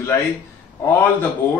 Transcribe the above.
July, all the board.